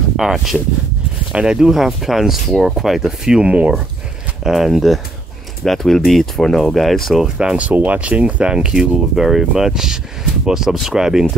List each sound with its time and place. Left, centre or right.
0.2 s speech: centre
1.3 s speech: centre
1.7 s speech: centre; by 3.8 s right
4.5 s speech: centre
7.3 s speech: right
8.5 s speech: centre